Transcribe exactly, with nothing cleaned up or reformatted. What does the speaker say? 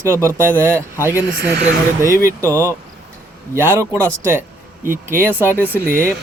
ಬರ್ತಾ ಇದೆ. ಹಾಗೇನೆ ಸ್ನೇಹಿತರೆ, ನೋಡಿ, ದಯವಿಟ್ಟು ಯಾರು ಕೂಡ ಅಷ್ಟೇ ಈ K S R T ಸಿಲಿ.